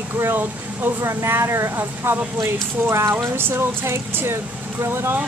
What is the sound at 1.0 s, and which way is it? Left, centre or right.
Speech, right.